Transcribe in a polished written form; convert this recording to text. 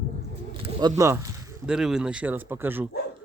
Одна деревина, ще раз покажу.